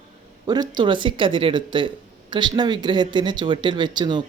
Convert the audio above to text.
ഒരു തുളസിക്കതിരെടുത്ത് കൃഷ്ണവിഗ്രഹത്തിന് ചുവട്ടിൽ വെച്ചു നോക്കൂ.